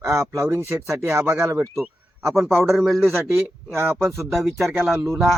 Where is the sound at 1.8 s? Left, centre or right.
Centre.